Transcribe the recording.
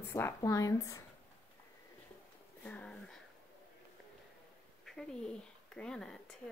Slap lines. And pretty granite too.